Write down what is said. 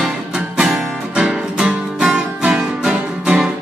(no speech)